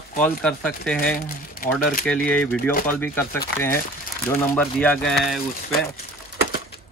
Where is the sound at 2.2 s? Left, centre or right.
Centre.